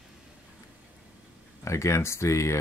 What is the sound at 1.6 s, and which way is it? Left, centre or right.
Speech, left.